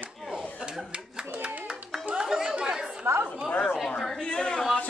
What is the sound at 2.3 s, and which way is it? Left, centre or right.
Chatter, centre.